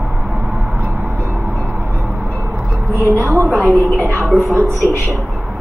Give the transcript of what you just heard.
We are now arriving at HarbourFront Station.